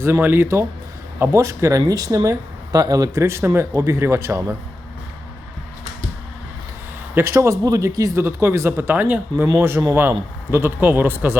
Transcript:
Зима-літо, або ж керамічними та електричними обігрівачами. Якщо у вас будуть якісь додаткові запитання, ми можемо вам додатково розказати.